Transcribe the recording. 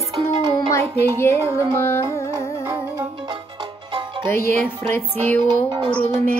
Numai pe el, măi, că e frățiorul meu.